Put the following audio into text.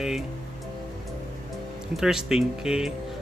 Interesting kay.